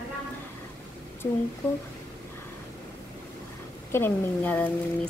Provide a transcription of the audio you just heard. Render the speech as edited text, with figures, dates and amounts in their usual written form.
Trung Quốc. Cái này mình.